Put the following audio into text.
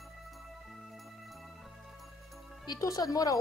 I to sad mora